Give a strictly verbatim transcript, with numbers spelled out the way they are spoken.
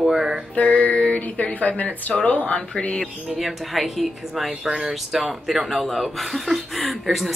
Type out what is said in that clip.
For thirty, thirty-five minutes total on pretty medium to high heat because my burners don't, they don't know low. There's no